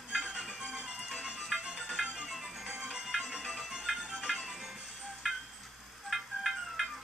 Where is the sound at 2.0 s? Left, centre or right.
Right.